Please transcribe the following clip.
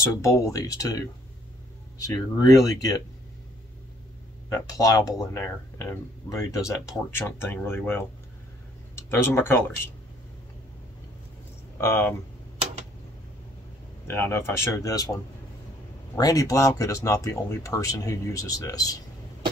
Also boil these too, so you really get that pliable in there, and really does that pork chunk thing really well. Those are my colors. And I don't know if I showed this one. Randy Blaukat is not the only person who uses this.